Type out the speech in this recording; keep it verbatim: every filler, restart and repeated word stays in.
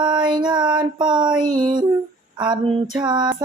งานไป อัญชา